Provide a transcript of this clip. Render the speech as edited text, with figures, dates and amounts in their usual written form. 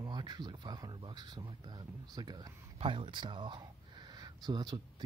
Watch. It was like 500 bucks or something like that. It was like a pilot style. So that's what